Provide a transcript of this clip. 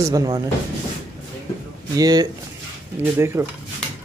बनवाने। ये देख रहे हो।